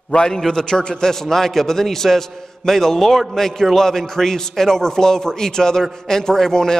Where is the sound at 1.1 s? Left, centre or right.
Centre.